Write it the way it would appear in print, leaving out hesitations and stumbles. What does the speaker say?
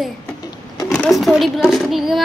बस थोड़ी प्लास्टिक।